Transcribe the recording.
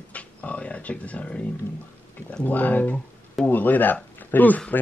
Oh yeah, check this out. Ready? Get that black. Ooh, look at that. Look